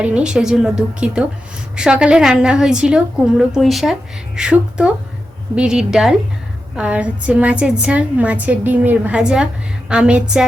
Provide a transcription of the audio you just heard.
পারিনি, সেজন্য দুঃখিত। সকালে রান্না হয়েছিল কুমড়ো পুঁই শাক, শুক্তো, বিড়ির ডাল, আর হচ্ছে মাছের ঝাল, মাছের ডিমের ভাজা, আমের চাট।